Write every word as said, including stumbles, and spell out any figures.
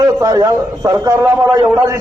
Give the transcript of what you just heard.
या सरकारला मला एवढा.